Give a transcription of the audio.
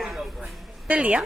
Del día.